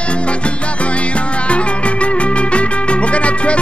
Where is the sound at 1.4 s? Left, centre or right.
Left.